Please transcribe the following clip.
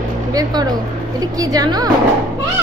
বের করো। এটা কি জানো?